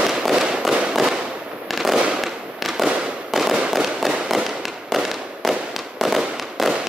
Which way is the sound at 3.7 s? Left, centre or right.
Centre.